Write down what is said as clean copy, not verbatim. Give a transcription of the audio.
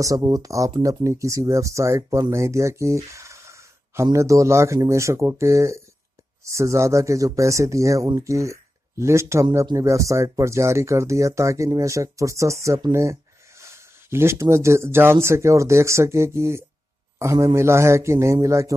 सबूत आपने अपनी किसी वेबसाइट पर नहीं दिया कि हमने 2 लाख निवेशकों के से ज़्यादा के जो पैसे दिए हैं उनकी लिस्ट हमने अपनी वेबसाइट पर जारी कर दी है, ताकि निवेशक फुर्सत से अपने लिस्ट में जान सके और देख सके कि हमें मिला है कि नहीं मिला।